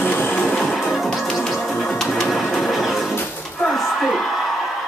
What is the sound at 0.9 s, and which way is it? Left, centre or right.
Music, centre.